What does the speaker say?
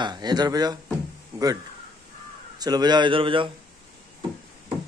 हाँ इधर बजाओ, गुड। चलो बजाओ, इधर बजाओ।